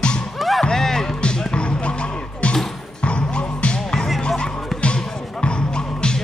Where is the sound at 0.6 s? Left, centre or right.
Centre.